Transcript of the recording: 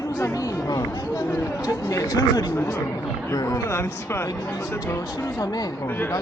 시루섬이 전설이 있는 섬이에요. 네. 아니지만 여기 저 시루섬에.